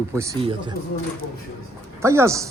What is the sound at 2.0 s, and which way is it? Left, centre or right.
Speech, centre.